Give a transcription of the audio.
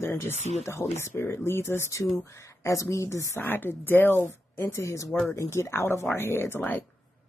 And just see what the Holy Spirit leads us to as we decide to delve into his word and get out of our heads. Like,